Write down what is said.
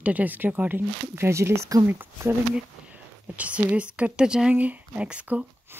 Test के according gradually इसको mix करेंगे, अच्छे से विस्क करते जाएंगे एग्स को।